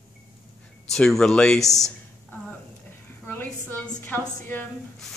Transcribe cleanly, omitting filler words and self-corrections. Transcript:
To release. Releases calcium.